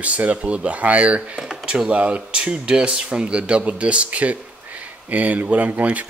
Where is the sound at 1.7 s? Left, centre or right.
Right.